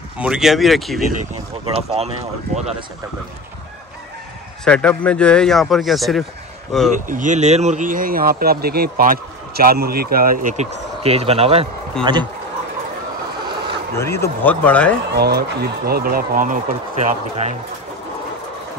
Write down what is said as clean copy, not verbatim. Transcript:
मुर्गियाँ भी रखी हुई हैं। देखें, बहुत बड़ा फार्म है और बहुत ज़्यादा सेटअप लगे हैं। सेटअप में जो है यहाँ पर क्या सिर्फ ये लेयर मुर्गी है। यहाँ पे आप देखें 5-4 मुर्गी का एक एक केज बना हुआ है। आ जाए। यार ये तो बहुत बड़ा है। और ये बहुत बड़ा फार्म है, ऊपर से आप दिखाएं।